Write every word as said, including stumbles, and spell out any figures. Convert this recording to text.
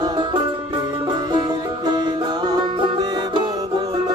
প্রেমের কি নাম দেব বলো।